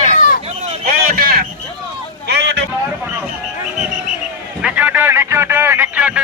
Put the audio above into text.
போகட்டும் போகட்டும். நிக்காட்டு நிக்காட்டு நிக்காட்டு.